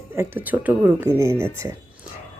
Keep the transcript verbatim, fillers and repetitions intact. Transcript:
একটা ছোট গরু কিনে এনেছে।